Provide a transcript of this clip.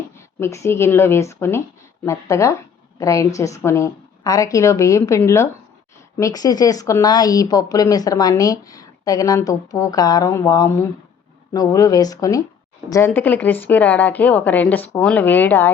Mixie గిన్నెలో వేసుకొని మెత్తగా గ్రైండ్ చేసుకొని అరకిలో బియ్యం పిండిలో మిక్సీ చేసుకున్న ఈ పప్పుల మిశ్రమాన్ని తగినంత ఉప్పు, కారం, వాము, నువ్వులు వేసుకొని జంతికలు క్రిస్పీ రావడానికి ఒక 2 స్పూన్లు వేడి.